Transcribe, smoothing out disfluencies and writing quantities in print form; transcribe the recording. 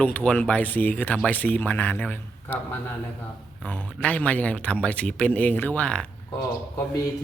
ลุงทวนบายสีคือทำบายสีมานานแล้ว ครับมานานแล้วครับ อ๋อได้มายังไงทำบายสีเป็นเองหรือว่า ก็มี